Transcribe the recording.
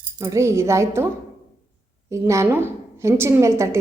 ನೋಡಿರಿ, ಇದಾಯಿತು. ಈಗ ನಾನು ಹೆಂಚಿನ ಮೇಲೆ ತಟ್ಟಿ.